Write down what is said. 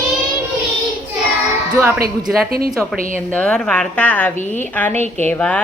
જો આપણે ગુજરાતીની ચોપડીની અંદર વાર્તા આવી, આને કહેવાય.